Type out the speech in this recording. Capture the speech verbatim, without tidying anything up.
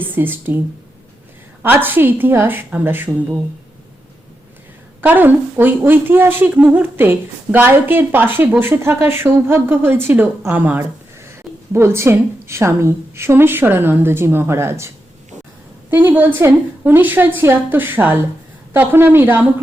সৃষ্টি। আজ সেই ইতিহাস আমরা শুনব, কারণ ওই ঐতিহাসিক মুহূর্তে গায়কের পাশে বসে থাকার সৌভাগ্য হয়েছিল আমার, বলছেন স্বামী সোমেশ্বরানন্দজি মহারাজ। তিনি বলছেন, উনিশশো ছিয়াত্তর সাল, তখন আমি রামকৃষ্ণ।